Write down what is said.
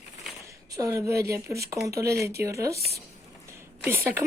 Sonra böyle yapıyoruz. Kontrol ediyoruz. Biz sakın.